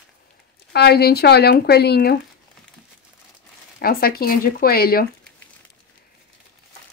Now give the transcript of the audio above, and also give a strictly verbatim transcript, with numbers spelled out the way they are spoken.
Ai, gente, olha, é um coelhinho. É um saquinho de coelho.